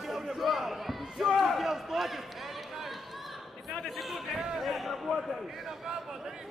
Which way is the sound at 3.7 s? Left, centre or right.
Centre.